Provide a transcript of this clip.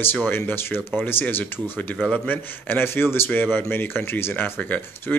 Or industrial policy as a tool for development, and I feel this way about many countries in Africa. So.